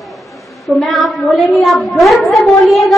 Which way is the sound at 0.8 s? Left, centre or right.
Centre.